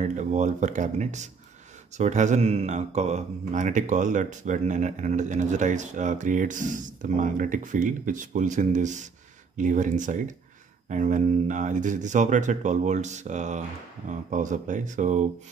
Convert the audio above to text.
Wall for cabinets. So it has a magnetic coil that's when energized creates the magnetic field which pulls in this lever inside. And when this operates at 12 volts power supply. So